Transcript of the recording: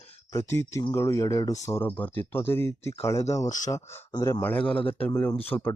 ಪ್ರತಿ ತಿಂಗಳು 2-2 ಸಾವಿರ ಬರ್ತಿತ್ತು. ಅದೇ ರೀತಿ ಕಳೆದ ವರ್ಷ ಅಂದರೆ ಮಳೆಗಾಲದ ಟೈಮಲ್ಲಿ ಒಂದು ಸ್ವಲ್ಪ.